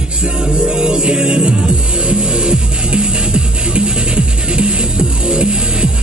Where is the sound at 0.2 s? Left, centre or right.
Right.